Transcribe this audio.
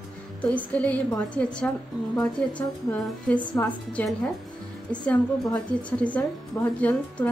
तो इसके लिए ये बहुत ही अच्छा face mask jail है। इससे हमको बहुत ही अच्छा रिजल्ट बहुत जल्द तुरंत।